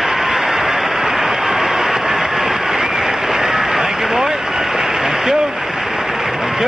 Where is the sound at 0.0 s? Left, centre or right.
Centre.